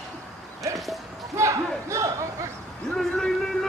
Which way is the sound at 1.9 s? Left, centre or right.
Right.